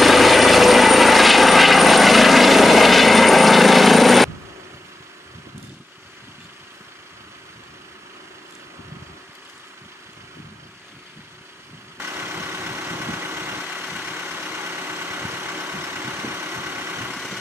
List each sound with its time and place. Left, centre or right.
0.0 s vehicle: centre
12.0 s vehicle: right
17.1 s vehicle: centre